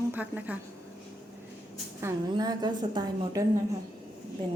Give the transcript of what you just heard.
ห้องพักนะคะ อ่างล้างหน้าก็สไตล์โมเดิร์นนะคะ เป็น